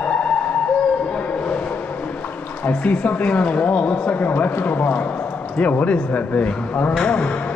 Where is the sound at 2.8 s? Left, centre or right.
Left.